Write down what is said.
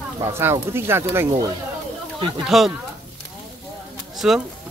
Bảo sao cứ thích ra chỗ này ngồi, thơm, sướng.